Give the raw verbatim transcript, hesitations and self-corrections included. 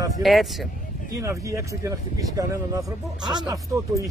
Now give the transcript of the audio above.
Έτσι. Ή να βγει έξω και να χτυπήσει κανέναν άνθρωπο. Σωστά. Αν αυτό το